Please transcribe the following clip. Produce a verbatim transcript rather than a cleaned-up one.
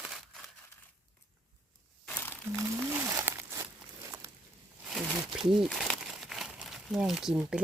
อืม โอ้พี่ แม่งกินไป